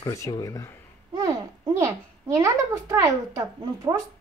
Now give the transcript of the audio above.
Красивые, да? Не надо выстраивать так, ну просто.